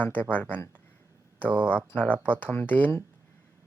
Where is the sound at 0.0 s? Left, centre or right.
Left.